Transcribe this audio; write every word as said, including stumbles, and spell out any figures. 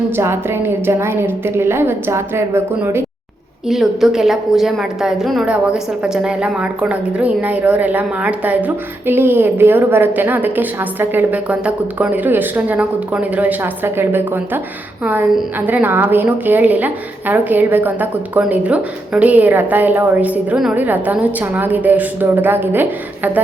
ಜಾತ್ರೆ ಏನು ಜನ ಏನು ಇರ್ತಿರ್ಲಿಲ್ಲ. ಇವತ್ತು ಜಾತ್ರೆ ಇರಬೇಕು ನೋಡಿ. ಇಲ್ಲಿ ಉತ್ತಕ್ಕೆಲ್ಲ ಪೂಜೆ ಮಾಡ್ತಾಯಿದ್ರು ನೋಡಿ. ಅವಾಗ ಸ್ವಲ್ಪ ಜನ ಎಲ್ಲ ಮಾಡ್ಕೊಂಡು ಹೋಗಿದ್ರು, ಇನ್ನು ಇರೋರೆಲ್ಲ ಮಾಡ್ತಾಯಿದ್ರು. ಇಲ್ಲಿ ದೇವರು ಬರುತ್ತೇನೋ, ಅದಕ್ಕೆ ಶಾಸ್ತ್ರ ಕೇಳಬೇಕು ಅಂತ ಕುತ್ಕೊಂಡಿದ್ರು. ಎಷ್ಟೊಂದು ಜನ ಕುತ್ಕೊಂಡಿದ್ರು ಅಲ್ಲಿ ಶಾಸ್ತ್ರ ಕೇಳಬೇಕು ಅಂತ. ಅಂದರೆ ನಾವೇನೂ ಕೇಳಲಿಲ್ಲ, ಯಾರೋ ಕೇಳಬೇಕು ಅಂತ ಕುತ್ಕೊಂಡಿದ್ರು ನೋಡಿ. ರಥ ಎಲ್ಲ ಹೊಳ್ಸಿದ್ರು ನೋಡಿ. ರಥನೂ ಚೆನ್ನಾಗಿದೆ, ಎಷ್ಟು ದೊಡ್ಡದಾಗಿದೆ ರಥ.